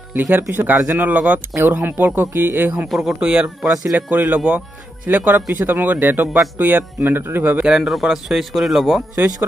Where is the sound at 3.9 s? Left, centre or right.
Right.